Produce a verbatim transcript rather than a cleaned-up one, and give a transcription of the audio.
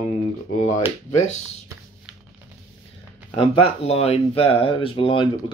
Like this. And that line there is the line that we're